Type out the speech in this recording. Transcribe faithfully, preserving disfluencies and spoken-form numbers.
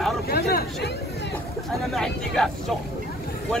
أنا ما عندي كاع السوق.